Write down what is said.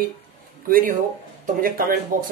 Query हो तो मुझे कमेंट बॉक्स।